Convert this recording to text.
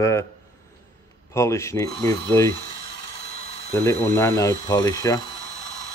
Polishing it with the little nano polisher.